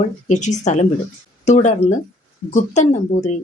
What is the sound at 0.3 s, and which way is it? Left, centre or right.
A woman's voice, left.